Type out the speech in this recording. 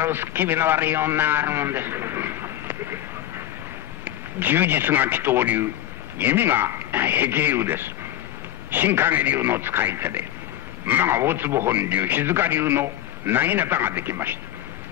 すっきびの悪い女があるもんです。柔術が起倒流、弓が壁流です。新陰流の使い手で、馬が大坪本流、静流の薙刀ができました。